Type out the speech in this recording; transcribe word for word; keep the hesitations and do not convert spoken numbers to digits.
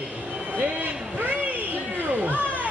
In Three, two, one.